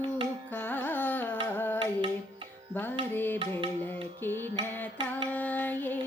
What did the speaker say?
ಕಾಯೆ, ಬರೆ ಬೆಳಕಿನ ತಾಯೇ.